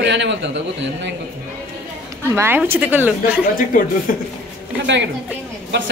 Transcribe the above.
ಬಾಯಿ ಮುಚ್ಚಿದ ಕುಲ್ಲು.